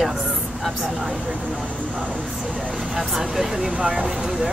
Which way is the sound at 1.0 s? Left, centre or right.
Right.